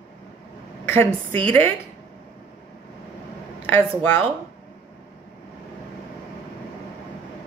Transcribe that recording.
Conceited as well.